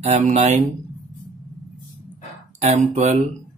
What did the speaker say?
M9, M12।